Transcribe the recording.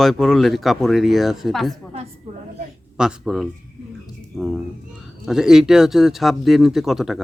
কয় পরলের কাপড় এরিয়া আছে এটা? পাঁচ পরল। আচ্ছা, এইটা হচ্ছে যে ছাপ দিয়ে নিতে কত টাকা?